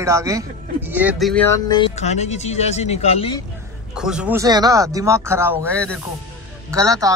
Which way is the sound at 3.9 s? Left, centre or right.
Centre.